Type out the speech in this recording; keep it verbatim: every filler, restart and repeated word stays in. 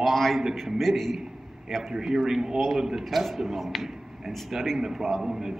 Why the committee, after hearing all of the testimony and studying the problem, as